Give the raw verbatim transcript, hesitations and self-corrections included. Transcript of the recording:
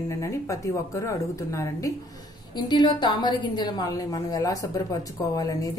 అని ప్రతి ఒక్కరూ అడుగుతున్నారండి. ఇంటిలో తామర గింజల మాలని మనం ఎలా శుభ్రపరచుకోవాలనేది.